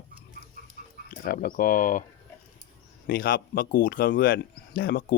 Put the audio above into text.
นะครับ แล้วก็ นี่ครับมะกรูดครับเพื่อนหน้ามะกรูด